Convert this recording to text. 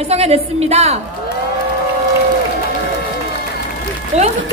달성해냈습니다. 오영수.